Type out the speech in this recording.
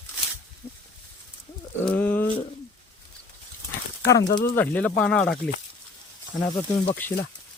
करंजाचं झडलेलं पानं अडकले आणि आता तुम्ही बघशीला.